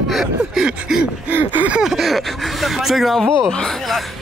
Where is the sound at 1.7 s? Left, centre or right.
Centre.